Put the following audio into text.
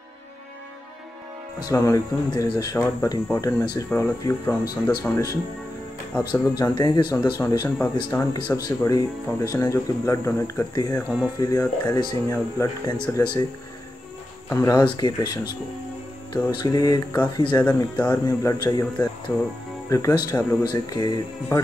अस्सलाम वालेकुम। There is a short but important message for all of you from Sundas Foundation. आप सब लोग जानते हैं कि सुंदस फाउंडेशन पाकिस्तान की सबसे बड़ी फाउंडेशन है जो कि ब्लड डोनेट करती है haemophilia, thalassaemia, blood cancer जैसे अमराज के पेशेंट्स को। तो इसके लिए काफ़ी ज़्यादा मिकदार में ब्लड चाहिए होता है। तो रिक्वेस्ट है आप लोगों से कि बढ़।